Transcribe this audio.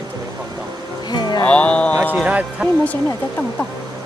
这边晃动。嘿啊。哦。而且它你无想到在动动。